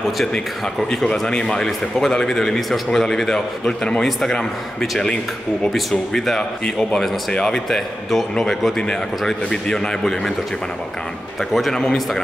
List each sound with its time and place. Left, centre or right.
0.7 s a man's voice: centre
5.7 s a man's voice: centre
11.5 s a man's voice: centre